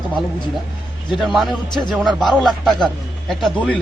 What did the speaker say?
ভালো বুঝি না, যেটার মানে হচ্ছে যে ওনার 12 লাখ টাকার একটা দলিল।